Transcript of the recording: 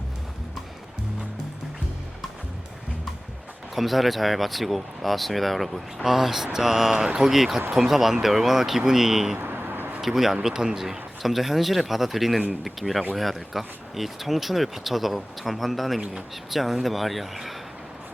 검사를 잘 마치고 나왔습니다, 여러분. 아, 진짜 거기 검사 받는데 얼마나 기분이 안 좋던지. 점점 현실을 받아들이는 느낌이라고 해야 될까? 이 청춘을 바쳐서 참 한다는 게 쉽지 않은데 말이야.